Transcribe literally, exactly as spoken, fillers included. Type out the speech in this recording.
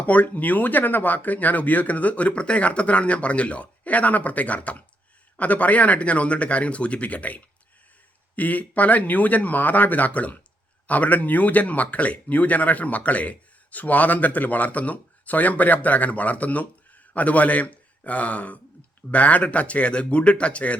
അപ്പോൾ ന്യൂജൻ എന്ന വാക്ക് ഞാൻ ഉപയോഗിക്കുന്നത് ഒരു പ്രത്യേക അർത്ഥത്തിലാണ് ഞാൻ പറഞ്ഞല്ലോ. ഏതാണ് പ്രത്യേക അർത്ഥം? അത് പറയാനായിട്ട് ഞാൻ ഒന്ന് രണ്ട് കാര്യങ്ങൾ സൂചിപ്പിക്കട്ടെ. ഈ പല ന്യൂജൻ മാതാപിതാക്കളും അവരുടെ ന്യൂജൻ മക്കളെ, ന്യൂ ജനറേഷൻ മക്കളെ സ്വാതന്ത്ര്യത്തിൽ വളർത്തുന്നു, സ്വയം പര്യാപ്തരാകാൻ വളർത്തുന്നു. അതുപോലെ ബാഡ് ടച്ച് ഏത്, ഗുഡ് ടച്ച് ഏത്.